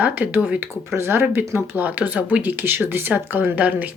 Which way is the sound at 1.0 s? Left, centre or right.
Right.